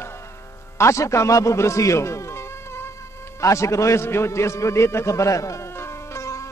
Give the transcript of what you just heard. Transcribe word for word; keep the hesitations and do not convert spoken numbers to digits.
आशिक का महबूब रुसी वियो। आशिक रोएस पियो, चेस पियो, ॾे त ख़बर।